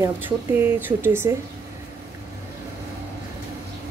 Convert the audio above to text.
आप छोटे छोटे से।